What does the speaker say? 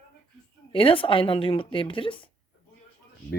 E nasıl aynı anda yumurtlayabiliriz?